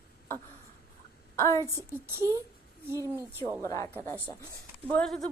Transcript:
Artı 2 22 olur arkadaşlar. Bu arada.